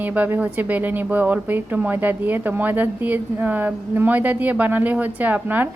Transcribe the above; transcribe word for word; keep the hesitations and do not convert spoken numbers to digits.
এভাবে হচ্ছে বেলে নিব অল্প একটু ময়দা দিয়ে। তো ময়দা দিয়ে ময়দা দিয়ে বানালে হচ্ছে আপনার।